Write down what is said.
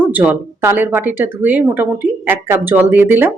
জল। তালের বাটিটা ধুয়ে মোটামুটি 1 কাপ জল দিয়ে দিলাম।